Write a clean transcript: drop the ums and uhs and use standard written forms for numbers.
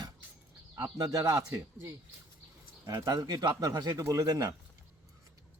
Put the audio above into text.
আপনার যারা আছে জি। তাদেরকে একটু আপনার ভাষায় একটু বলে দেন না।